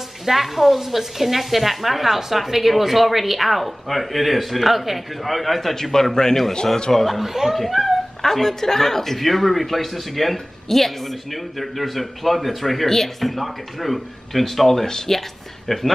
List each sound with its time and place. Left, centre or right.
0.2 s a man's voice: centre
7.2 s speech: centre
8.2 s a man's voice: centre